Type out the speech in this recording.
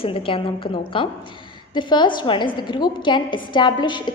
എന്തൊക്കെയാണെന്ന് നമുക്ക് നോക്കാം. The first one is the group can establish.